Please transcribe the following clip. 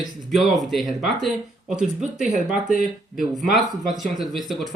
Zbiorowi tej herbaty. Otóż zbiór tej herbaty był w marcu 2024.